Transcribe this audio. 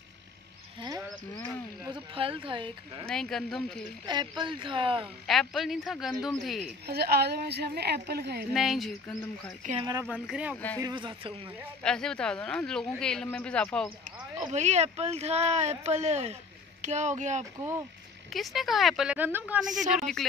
हैं? वो तो फल था एक। नहीं, गंदम थी। एप्पल था। एप्पल नहीं था, गंदम थी। हज़रत आदम अलैहिस्सलाम ने एप्पल खाए। नहीं जी, गंदम खाई। कैमरा बंद करें, आपको फिर बताता हूँ मैं। ऐसे बता दो ना, लोगों के इल्म में भी इजाफा हो। ओ भाई, एप्पल था, एप्पल। क्या हो गया आपको? किसने कहा एप्पल है? गंदम खाने के जो निकले।